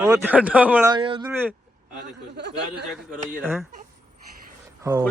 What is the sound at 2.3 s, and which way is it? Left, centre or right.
Speech, right.